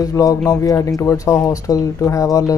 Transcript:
Vlog. Now we are heading towards our hostel to have our lunch.